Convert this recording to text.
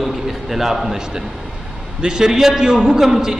کې اختلاف نشته. د شریعت یو حکم چې.